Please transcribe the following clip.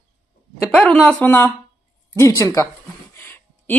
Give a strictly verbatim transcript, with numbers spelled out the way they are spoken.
Тепер у нас вона дівчинка. І